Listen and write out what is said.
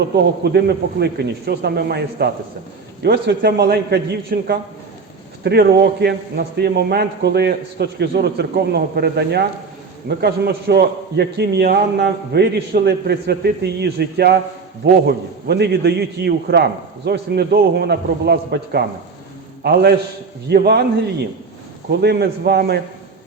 Того, куди ми покликані, що з нами має статися. І ось оця маленька дівчинка в 3 роки настає момент, коли з точки зору церковного передання ми кажемо, що Яким і Анна вирішили присвятити її життя Богові. Вони віддають її у храм. Зовсім недовго вона пробула з батьками. Але ж в Євангелії, коли ми з вами